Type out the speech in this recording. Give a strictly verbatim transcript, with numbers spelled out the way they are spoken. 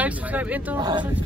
Like, subscribe, and turn on.